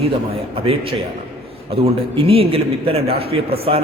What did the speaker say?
വിനീതമായ അപേക്ഷയാണ്. അതുകൊണ്ട് ഇനിയെങ്കിലും ഇത്തരം രാഷ്ട്രീയ പ്രസ്ഥാന